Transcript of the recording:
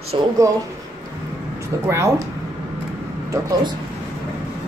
So we'll go to the ground. Door closed.